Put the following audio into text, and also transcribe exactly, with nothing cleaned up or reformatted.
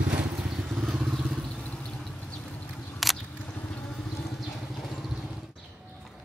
(no speech)